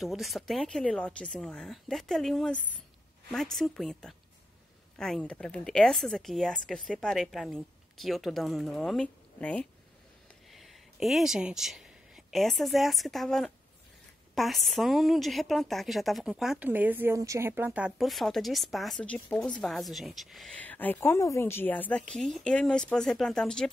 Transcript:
Todas, só tem aquele lotezinho lá. Deve ter ali umas mais de 50 ainda pra vender. Essas aqui, as que eu separei pra mim, que eu tô dando nome, né? E, gente, essas é as que tava passando de replantar, que já tava com 4 meses e eu não tinha replantado por falta de espaço de pôr os vasos, gente. Aí, como eu vendi as daqui, eu e meu esposo replantamos dia